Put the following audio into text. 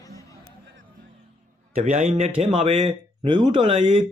တပြိုင်နက်တည်းမှာပဲနွေဦးတော်လှန်ရေး။